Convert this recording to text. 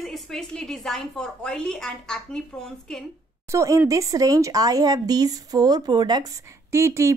Especially designed for oily and acne prone skin. So in this range I have these four products: TT.